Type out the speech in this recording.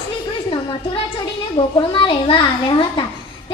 શ્રી કૃષ્ણ મથુરા છોડીને ગોકુળમાં રહેવા આવ્યા હતા.